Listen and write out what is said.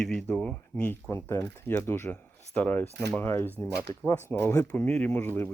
Відео, мій контент. Я дуже стараюсь, намагаюсь знімати класно, але по мірі можливості.